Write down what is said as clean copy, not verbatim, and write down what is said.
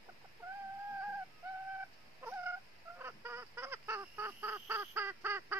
(no speech)